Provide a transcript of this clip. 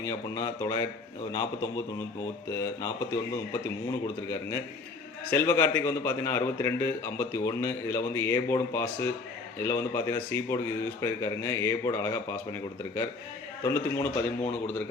அப்படின்னா 949 90 49 33 கொடுத்துருக்காருங்க. செல்வ கார்த்திக் வந்து பார்த்தீங்கன்னா 62 51. இதில் வந்து ஏ போர்டும் பாஸு. இதில் வந்து பார்த்தீங்கன்னா C board use பண்ணியிருக்காருங்க. A board அழகாக பாஸ் பண்ணி கொடுத்துருக்காரு. 93 13 கொடுத்துருக்காரு.